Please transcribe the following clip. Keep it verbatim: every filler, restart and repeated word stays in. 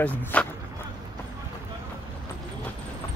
Разница.